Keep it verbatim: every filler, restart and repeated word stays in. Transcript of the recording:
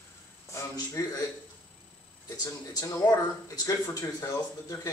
Um, just be, it, it's in it's in the water. It's good for tooth health, but there can.